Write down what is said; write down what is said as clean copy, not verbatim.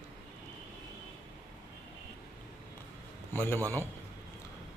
మళ్ళీ మనం.